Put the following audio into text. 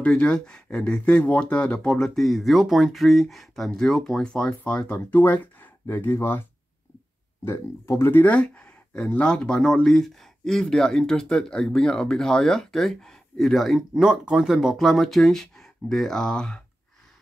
Shortages and they save water, the probability is 0.3 times 0.55 times 2x. They give us that probability there. And last but not least, if they are interested, I bring it a bit higher, okay? If they are not concerned about climate change, they are